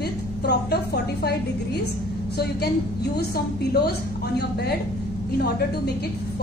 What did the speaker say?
With propped up 45 degrees. So you can use some pillows on your bed in order to make it.